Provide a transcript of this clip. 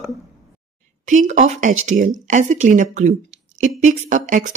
Think of HDL as a cleanup crew. It picks up extra